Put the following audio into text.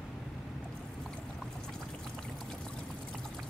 (no speech)